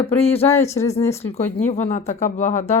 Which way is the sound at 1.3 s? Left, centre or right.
Left.